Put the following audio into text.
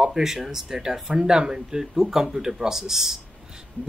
Operations that are fundamental to computer process.